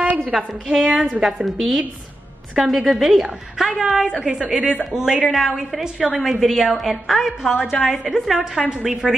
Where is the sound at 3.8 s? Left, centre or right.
Centre.